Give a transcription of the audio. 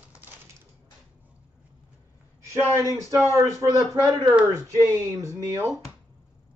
Shining Stars for the Predators, James Neal.